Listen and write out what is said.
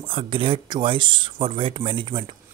A great choice for weight management.